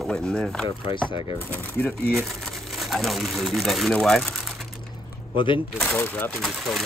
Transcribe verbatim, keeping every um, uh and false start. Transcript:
Went in there. You got a price tag everything. You don't. Yeah, I don't usually do that. You know why? Well, then it goes up and you still.